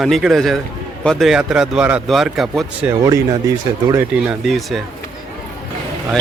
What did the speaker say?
નીકળે છે પદયાત્રા દ્વારા દ્વારકા પહોંચશે હોળીના દિવસે, ધૂળેટીના દિવસે.